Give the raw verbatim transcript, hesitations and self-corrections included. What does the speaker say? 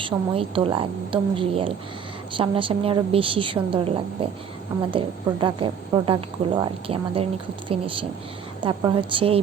সময় তোলা, একদম রিয়েল। সামনাসামনি আরও বেশি সুন্দর লাগবে আমাদের প্রোডাক্টের প্রোডাক্টগুলো আর কি, আমাদের নিখুঁত ফিনিশিং। তারপর হচ্ছে এই।